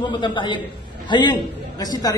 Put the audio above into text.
ꯃꯇꯝꯗ ꯍꯌꯦꯡ ꯉꯁꯤ ꯇꯥꯔꯤꯛ꯫